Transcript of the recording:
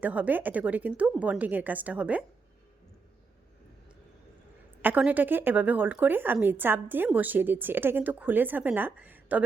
হবে, এতে করে কিন্তু বন্ডিংয়ের কাজটা হবে। এখন এটাকে এভাবে হোল্ড করে আমি চাপ দিয়ে বসিয়ে দিচ্ছি। এটা কিন্তু খুলে যাবে না, তবে।